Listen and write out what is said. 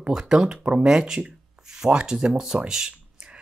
Portanto, promete fortes emoções.